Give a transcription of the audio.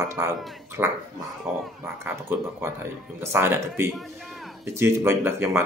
ឡើងខ្លាំងបាទល្អបាទការប្រកួតរបស់គាត់ហើយខ្ញុំសរសើរអ្នកទាំងពីរជាចំណុចដែលខ្ញុំបាន។